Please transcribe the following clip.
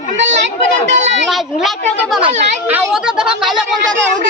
Light পর্যন্ত নাই। আর ওদের দেখো কাইলে পঞ্চায়েতে।